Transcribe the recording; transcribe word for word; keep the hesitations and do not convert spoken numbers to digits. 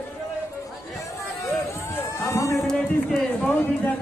अब हम एथलेटिक्स के बहुत ही।